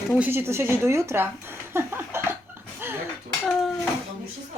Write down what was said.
To musicie tu siedzieć do jutra. Jak to?